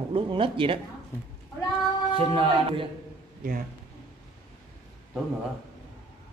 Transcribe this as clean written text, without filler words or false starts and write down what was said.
Một đứa con nít gì đó. Sinh Dạ. Tuổi ngựa.